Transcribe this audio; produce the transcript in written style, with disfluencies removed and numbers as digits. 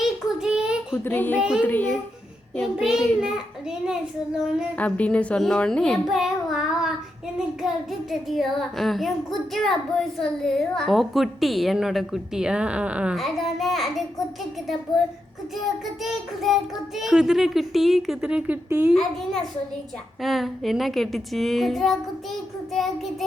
குதிரை. குதிரையே குதிரையே என் பேர் என்ன அப்படின்னு சொல்லணும். அப்படின்னு சொன்னோடனே என் பேர் வா, எனக்கு எப்படி தெரியும்? என் குட்டி போய் சொல்லு. ஓ, குட்டி, என்னோட குட்டி. ஆ ஆ ஆ. அதோட அது குத்தி கிட்ட போய் குதிரை குட்டி குதிரை குட்டி குதிரை குட்டி குதிரை குட்டி அப்படின்னு நான் சொல்லிச்சேன். ஆ, என்ன கேட்டுச்சு? குதிரை குட்டி குதிரை குட்டி.